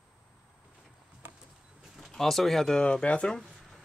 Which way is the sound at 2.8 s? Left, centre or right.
Left.